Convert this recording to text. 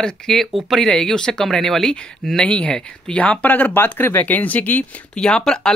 के ऊपर ही रहेगी, उससे कम रहने वाली नहीं है। तो यहाँ पर अगर बात करें वैकेंसी की, तो यहाँ पर